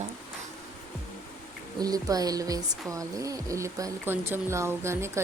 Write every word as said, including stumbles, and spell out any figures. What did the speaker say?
ఉల్లిపాయలు వేసుకోవాలి. ఉల్లిపాయలు కొంచెం లావుగానే.